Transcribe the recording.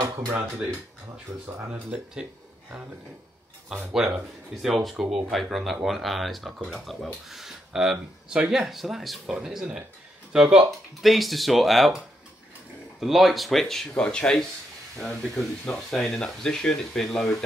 I've come round to the, I'm not sure it's like anaglyptic, whatever. It's the old school wallpaper on that one, and it's not coming off that well. So yeah, so that is fun, isn't it? So I've got these to sort out. The light switch, I've got to chase because it's not staying in that position. It's being lowered